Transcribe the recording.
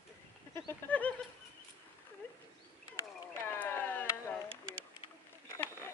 So cute.